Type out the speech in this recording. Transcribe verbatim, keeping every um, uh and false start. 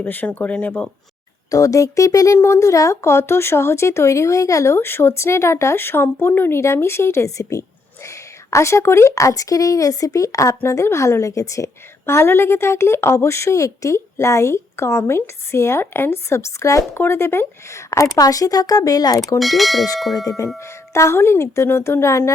পরিবেশন করে নেব। তো দেখতেই পেলেন বন্ধুরা, কত সহজে তৈরি হয়ে গেল সজনে ডাঁটা সম্পূর্ণ নিরামিষ এই রেসিপি। আশা করি আজকের এই রেসিপি আপনাদের ভালো লেগেছে। ভালো লেগে থাকলে অবশ্যই একটি like, comment, share and subscribe করে দেবেন, আর পাশে থাকা বেল আইকনটিও প্রেস করে দেবেন, তাহলে নিত্য নতুন রান্নার।